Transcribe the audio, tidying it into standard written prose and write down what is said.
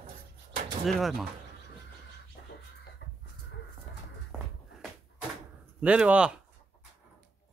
내려와, 임마. 내려와.